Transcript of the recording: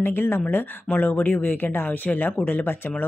ഉണ്ടെങ്കിൽ നമ്മൾ മുളക് പൊടി ഉപയോഗിക്കേണ്ട ആവശ്യമില്ല. കൂടുതൽ പച്ചമുളക്.